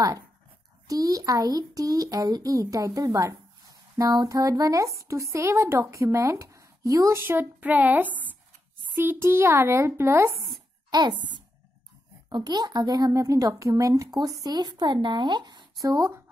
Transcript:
Title, title bar. Now third one is to save a document you should press CTRL plus S. Okay, अगर हमें अपने document को save करना है, सो।